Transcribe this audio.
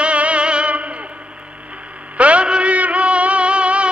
Tenera.